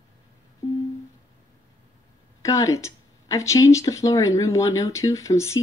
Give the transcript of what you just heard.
Got it. I've changed the floor in room 102 from C